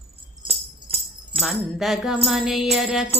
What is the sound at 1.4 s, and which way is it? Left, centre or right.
Music, centre.